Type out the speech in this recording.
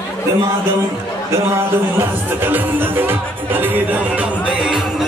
دمادم دمادم مست قلندر۔ علی دم دم دے۔